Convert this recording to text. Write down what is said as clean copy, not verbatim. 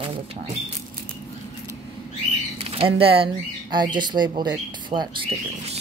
All the time. And then I just labeled it flat stickers.